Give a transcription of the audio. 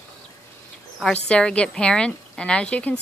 Our surrogate parent, and as you can